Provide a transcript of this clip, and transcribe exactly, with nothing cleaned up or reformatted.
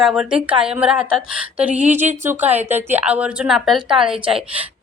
वरती कायम राहतात. तर ही जी चूक आहे तर ती आवर्जून आपल्याला टाळायची आहे.